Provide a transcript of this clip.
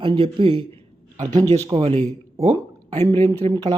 అని చెప్పి అర్థం చేసుకోవాలి. ఓం ఐం హ్రీం శ్రీం కళా.